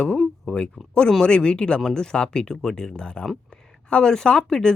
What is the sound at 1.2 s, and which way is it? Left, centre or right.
Speech, centre.